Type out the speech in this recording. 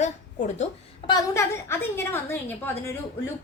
കൊടുത്തു. അപ്പോൾ അതുകൊണ്ട് അതിങ്ങനെ വന്നു കഴിഞ്ഞപ്പോൾ അതിനൊരു ലുക്ക്.